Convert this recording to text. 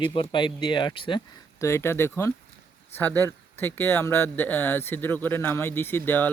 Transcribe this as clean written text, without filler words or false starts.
রিপোর pipe দিয়ে আসছে। তো এটা দেখুন, ছাদের থেকে আমরা ছিদ্র করে নামাই দিছি দেওয়াল।